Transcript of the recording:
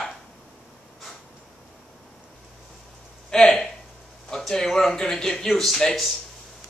Hey, I'll tell you what I'm gonna give you, snakes.